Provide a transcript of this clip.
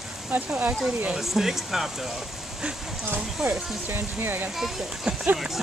Watch how awkward he is. Oh, the stakes popped out. Oh, of course, Mr. Engineer, I gotta fix it.